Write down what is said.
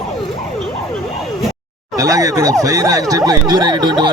అలాగే అక్కడ fire accident లో ఇంజూర్ అయినటువంటి.